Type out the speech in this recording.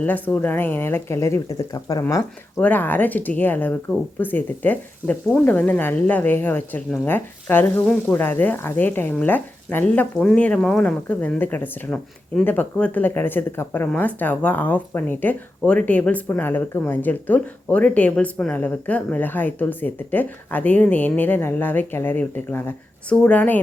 நல்லா சூடான எண்ணெயில் கிளறி விட்டதுக்கப்புறமா ஒரு அரை சிட்டிகை அளவுக்கு உப்பு சேர்த்துட்டு இந்த பூண்டை வந்து நல்லா வேக வச்சிடணுங்க. கருகவும் கூடாது, அதே டைமில் நல்லா பொன்னிறமாகவும் நமக்கு வெந்து கிடச்சிடணும். இந்த பக்குவத்தில் கிடச்சதுக்கப்புறமா ஸ்டவ்வை ஆஃப் பண்ணிவிட்டு 1 டேபிள் ஸ்பூன் அளவுக்கு மஞ்சள் தூள், 1 டேபிள் ஸ்பூன் அளவுக்கு மிளகாய் தூள் சேர்த்துட்டு அதையும் இந்த எண்ணெயில் நல்லாவே கிளறி விட்டுக்கலாங்க. சூடான